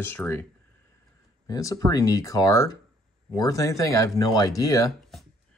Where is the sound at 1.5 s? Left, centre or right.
Centre.